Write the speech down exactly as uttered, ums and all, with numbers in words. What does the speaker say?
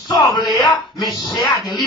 Sa w vle a, men chè a gen.